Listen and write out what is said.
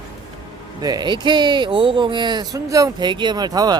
네, AK550의 순정 배기음을 담은.